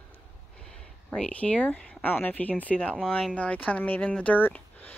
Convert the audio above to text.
Right here. I don't know if you can see that line that I kind of made in the dirt.